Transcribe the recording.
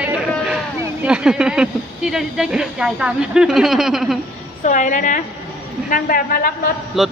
ดีใจไหมที่ได้จ่ายตังค์ สวยเลยนะ นางแบบมารับรถ รถ